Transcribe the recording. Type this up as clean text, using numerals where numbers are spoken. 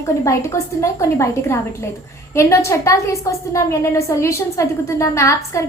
కొన్ని బయటకు వస్తున్నాయి, కొన్ని బయటకు రావట్లేదు. ఎన్నో చట్టాలు తీసుకొస్తున్నాం, ఎన్నెన్నో సొల్యూషన్స్ వెతుకుతున్నాం, యాప్స్.